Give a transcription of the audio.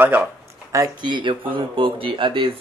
Olha, ó. Aqui eu pus um pouco de adesivo.